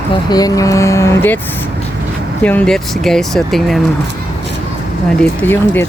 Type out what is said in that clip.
Oh, yan yung dates. Yung dates, guys. So, tingnan mo. Ah, dito yung dates.